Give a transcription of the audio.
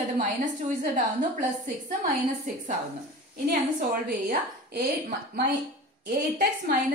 Minus 2z ആവുന്നു, plus 6 minus 6 ആവുന്നു. ഇനി അങ്ങ് സോൾവ് ചെയ്യുക. 8x minus.